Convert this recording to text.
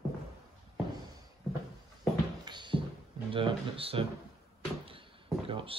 And let's go.